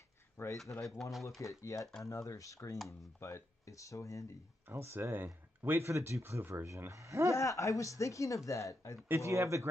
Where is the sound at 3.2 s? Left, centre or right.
Left.